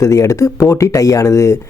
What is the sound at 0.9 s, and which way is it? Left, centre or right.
Speech, left.